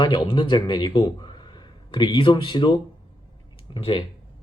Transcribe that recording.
없는 장면이고, 그리고 이솜 씨도 이제